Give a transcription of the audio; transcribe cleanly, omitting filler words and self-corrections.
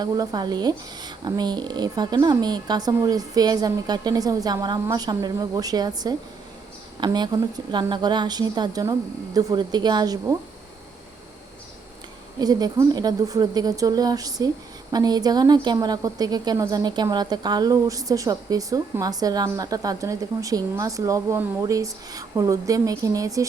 গুলো ফালিয়ে আমি এই ফাঁকে না আমি কাঁচামরিচ পেঁয়াজ আমি কাটতে নিয়েছি। যে আমার আম্মা সামনের রুমে বসে আছে, আমি এখনও রান্না করে আসিনি, তার জন্য দুপুরের দিকে আসবো। এই যে দেখুন, এটা দুপুরের দিকে চলে আসছি। মানে এই জায়গা না ক্যামেরা করতে গিয়ে কেন জানি ক্যামেরাতে কালো উঠছে সব কিছু মাছের রান্নাটা, তার জন্য দেখুন শিং মাছ লবণ মরিচ হলুদ দিয়ে মেখে নিয়েছি।